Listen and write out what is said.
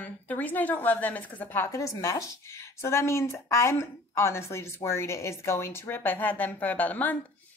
The reason I don't love them is because the pocket is mesh. So that means I'm honestly just worried it is going to rip. I've had them for about a month.